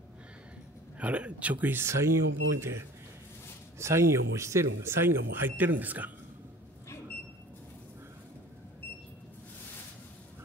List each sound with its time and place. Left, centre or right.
0.9 s speech: centre; by 2.8 s right
3.8 s speech: right